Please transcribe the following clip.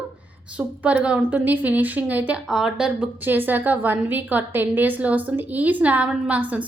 సూపర్గా ఉంటుంది ఫినిషింగ్ అయితే. ఆర్డర్ బుక్ చేశాక 1 వీక్ ఆర్ 10 డేస్లో వస్తుంది. ఈ శ్రావణ మాసం.